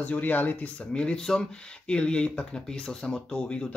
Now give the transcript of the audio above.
U reality sa Milicom ili je ipak napisao samo to u vidu da